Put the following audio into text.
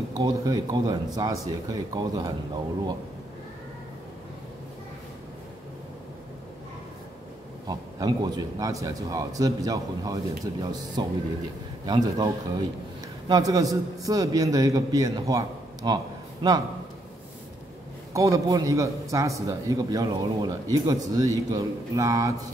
勾可以勾得很扎实，也可以勾得很柔弱。好，很果决，拉起来就好。这比较浑厚一点，这比较瘦一点点，两者都可以。那这个是这边的一个变化哦。那勾的部分，一个扎实的，一个比较柔弱的，一个只是一个拉提。